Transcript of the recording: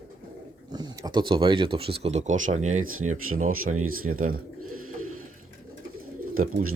A to, co wejdzie, to wszystko do kosza, nic nie przynoszę, nic nie ten. Te późne.